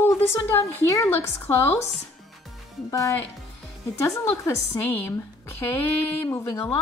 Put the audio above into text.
Oh, this one down here looks close, but it doesn't look the same. Okay, moving along.